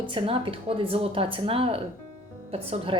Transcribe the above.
Ціна підходить, золота ціна 500 гривень.